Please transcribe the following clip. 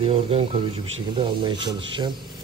Organ koruyucu bir şekilde almaya çalışacağım.